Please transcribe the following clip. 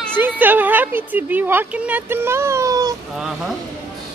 She's so happy to be walking at the mall. Uh-huh.